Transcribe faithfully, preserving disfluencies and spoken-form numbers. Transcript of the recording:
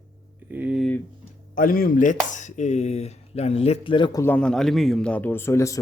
E, alüminyum led, e, yani ledlere kullanılan alüminyum, daha doğrusu öyle.